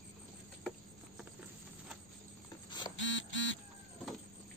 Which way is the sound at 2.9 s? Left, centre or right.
Left.